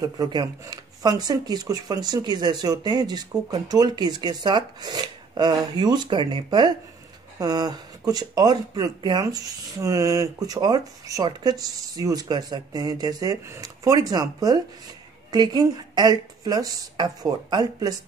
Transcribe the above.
The program. Function keys, कुछ function keys ऐसे होते हैं जिसको कंट्रोल कीज के साथ यूज करने पर कुछ और प्रोग्राम्स, कुछ और शॉर्टकट्स यूज कर सकते हैं। जैसे for example clicking Alt plus F4, Alt plus।